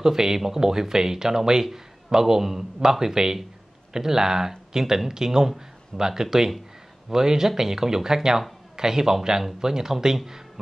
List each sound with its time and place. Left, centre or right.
0.0 s a man's voice: centre